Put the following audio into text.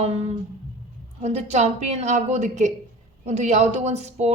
ಒಂದು ಚಾಂಪಿಯನ್ ಆಗೋದಕ್ಕೆ, ಒಂದು ಯಾವುದೋ ಒಂದು.